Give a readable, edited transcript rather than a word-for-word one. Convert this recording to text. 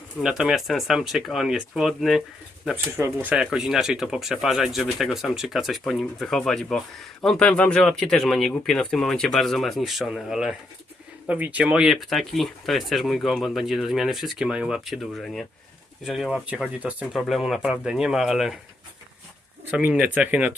Natomiast ten samczyk, on jest płodny. Na przyszłość muszę jakoś inaczej to poprzeparzać, żeby tego samczyka coś po nim wychować, bo on, powiem wam, że łapcie też ma niegłupie, no w tym momencie bardzo ma zniszczone, ale no widzicie, moje ptaki, to jest też mój gołąb, on będzie do zmiany, wszystkie mają łapcie duże, nie? Jeżeli o łapcie chodzi, to z tym problemu naprawdę nie ma, ale są inne cechy.